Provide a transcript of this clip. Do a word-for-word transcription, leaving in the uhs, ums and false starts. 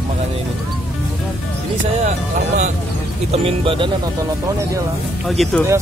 Makanya ini. Ini saya lama hitemin badannya, nonton-nontonnya dia lah. Oh gitu. Saya.